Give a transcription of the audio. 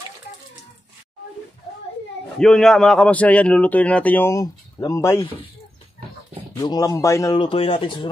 Yun nga mga kamaster, yan, lulutuin natin yung lambay. Yung lambay na lulutuin natin sa